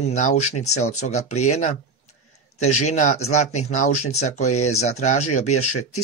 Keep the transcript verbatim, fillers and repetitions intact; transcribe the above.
Naušnice od svoga plijena. Težina zlatnih naušnica koje je zatražio biješe.